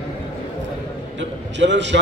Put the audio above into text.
General.